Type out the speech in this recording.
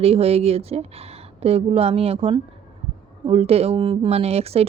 হয়ে গিয়েছে। তো এগুলো আমি এখন উল্টে মানে এক সাইড।